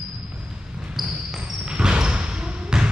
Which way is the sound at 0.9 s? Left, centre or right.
Centre.